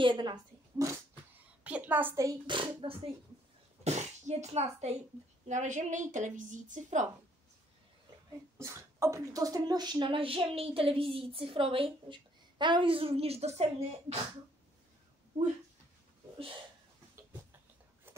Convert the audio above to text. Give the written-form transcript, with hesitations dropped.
11, 15, 15, 15 na naziemnej telewizji cyfrowej. Oprócz dostępności na naziemnej telewizji cyfrowej, kanał jest również dostępny w